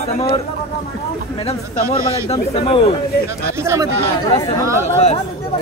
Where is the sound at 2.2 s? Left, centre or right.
Left.